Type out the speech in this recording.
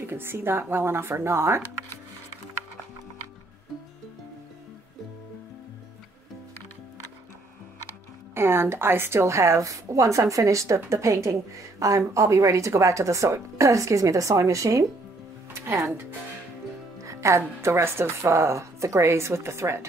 You can see that well enough or not. And I still have, once I'm finished the painting, I'll be ready to go back to the sewing, excuse me, the sewing machine and add the rest of the grays with the thread.